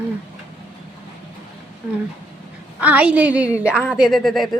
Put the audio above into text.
ആ, ഇല്ല ഇല്ല ഇല്ല ഇല്ല. ആ, അതെ അതെ അതെ അതെ.